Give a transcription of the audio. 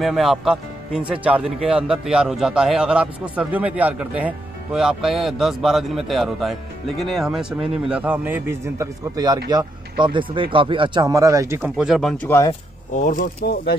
में आपका 3 से 4 दिन के अंदर तैयार हो जाता है। अगर आप इसको सर्दियों में तैयार करते हैं तो आपका ये 10-12 दिन में तैयार होता है, लेकिन ये हमें समय नहीं मिला था, हमने ये 20 दिन तक इसको तैयार किया। तो आप देख सकते हैं काफ़ी अच्छा हमारा वेस्ट डिकम्पोजर बन चुका है। और दोस्तों वेस्ट